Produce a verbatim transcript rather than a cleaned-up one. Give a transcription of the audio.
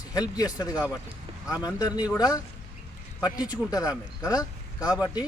Help చేస్తుంది కాబట్టి ఆమె అందరినీ కూడా పట్టించుకుంటుంది ఆమె కదా. కాబట్టి.